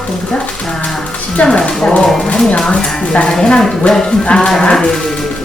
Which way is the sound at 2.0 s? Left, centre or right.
Centre.